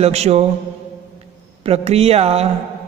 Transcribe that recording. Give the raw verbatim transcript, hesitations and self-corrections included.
લખશો પ્રક્રિયા.